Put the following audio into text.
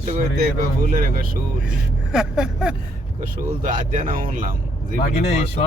কইতে কয় ফুলের কয় শুল, কয় শুল তো আজ না শুনলাম। বাকি নেই।